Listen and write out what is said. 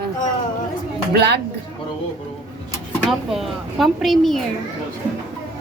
Vlog? Opo. Pang premiere.